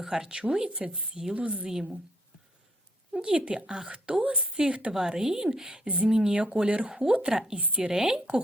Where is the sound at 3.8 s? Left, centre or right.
Right.